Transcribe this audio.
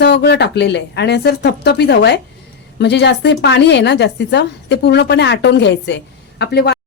सगळं टाकलेलं आहे आणि असं थपथपीत हवंय, म्हणजे जास्त हे पाणी आहे ना जास्तीचं, ते पूर्णपणे आटवून घ्यायचंय आपले.